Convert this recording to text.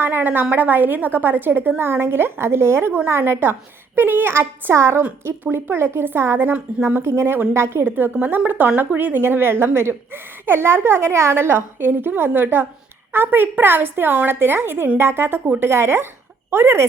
സാധനമാണ്. നമ്മുടെ വയലിൽ നിന്നൊക്കെ പറിച്ചെടുക്കുന്നതാണെങ്കിൽ അതിലേറെ ഗുണമാണ് കേട്ടോ. പിന്നെ ഈ അച്ചാറും ഈ പുളിപ്പുള്ളൊക്കെ ഒരു സാധനം നമുക്കിങ്ങനെ ഉണ്ടാക്കി എടുത്ത് വെക്കുമ്പോൾ നമ്മുടെ തൊണ്ണക്കുഴിയിൽ നിന്ന് ഇങ്ങനെ വെള്ളം വരും. എല്ലാവർക്കും അങ്ങനെയാണല്ലോ, എനിക്കും വന്നു കേട്ടോ. അപ്പോൾ ഇപ്രാവശ്യത്തെ ഓണത്തിന് ഇത് ഉണ്ടാക്കാത്ത കൂട്ടുകാർ ഒരു